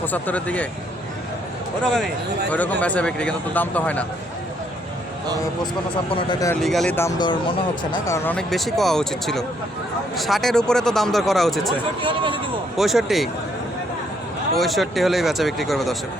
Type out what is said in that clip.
75-এর দিকে ওরকম বেচা বিক্রি, কিন্তু তো দাম তো হয় না। তো 55-56টা এটা লিগালি দাম দর মনে হচ্ছে না, কারণ অনেক বেশি কওয়া উচিত ছিল। 60-এর উপরে তো দাম দর করা উচিত ছিল। 65, 65 হলেই বেচা বিক্রি করবে দর্শক।